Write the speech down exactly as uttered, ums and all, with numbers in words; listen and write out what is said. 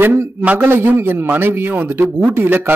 என் மகளையும் என் மனைவியும் வந்துட்டு ஊட்டியில.